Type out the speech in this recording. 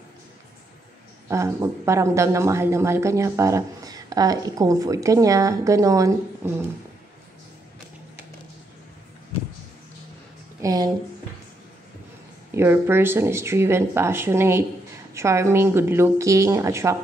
Magparamdam na mahal na mahal ka niya para i-comfort ka niya, ganon. And your person is driven, passionate, charming, good-looking, attractive.